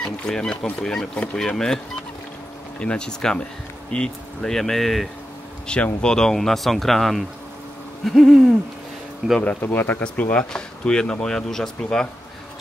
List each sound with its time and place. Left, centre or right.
0.0 s speech: centre
2.8 s speech: centre
9.4 s speech: left
10.1 s speech: left
10.5 s speech: centre